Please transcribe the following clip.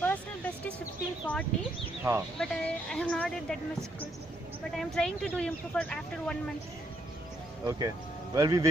Personal best is 15:40, but I am not yet that much good. But I am trying to do improve after 1 month. Okay. Well, we